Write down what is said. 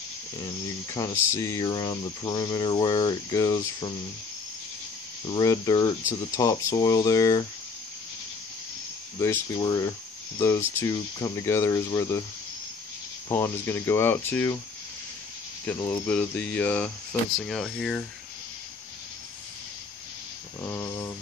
And you can kind of see around the perimeter where it goes from the red dirt to the topsoil there. Basically where those two come together is where the pond is going to go out to. Getting a little bit of the fencing out here.